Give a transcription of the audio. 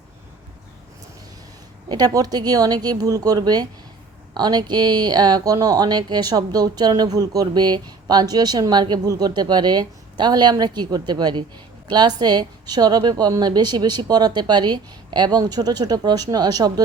এটা পড়তে গিয়ে অনেকেই ভুল করবে, অনেকেই কোনো অনেক শব্দ উচ্চারণে ভুল করবে, পাঞ্চুয়েশন মার্কে ভুল করতে পারে। তাহলে আমরা কি করতে পারি? ক্লাসে সরবে বেশি বেশি পড়াতে পারি এবং ছোট ছোট প্রশ্ন শব্দ।